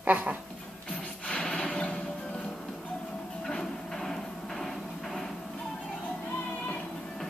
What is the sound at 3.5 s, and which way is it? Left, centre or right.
Music, centre.